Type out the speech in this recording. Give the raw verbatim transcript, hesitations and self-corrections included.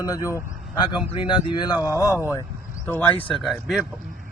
જો આ કંપનીના દિવેલા વાવવા હોય તો વાવી શકાય. બે.